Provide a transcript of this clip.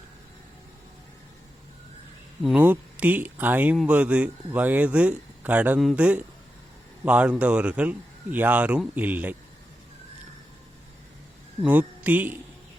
150 வயது கடந்து வாழ்ந்தவர்கள் யாரும் இல்லை. 100.